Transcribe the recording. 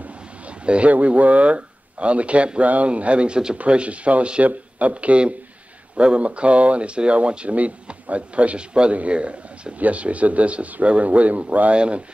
Here we were on the campground and having such a precious fellowship. Up came Reverend McCull, and he said, I want you to meet my precious brother here. I said, yes, sir. He said, this is Reverend William Ryan, and